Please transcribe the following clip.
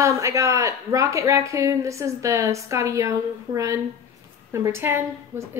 I got Rocket Raccoon. This is the Skottie Young run, number 10.